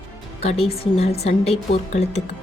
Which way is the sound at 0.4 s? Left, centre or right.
Centre.